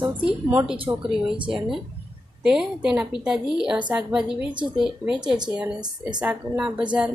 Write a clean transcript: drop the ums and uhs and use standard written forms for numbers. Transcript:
સૌથી મોટી છોકરી હોય છે અને તે તેના પિતાજી શાકભાજી વેચે છે અને શાકના બજાર.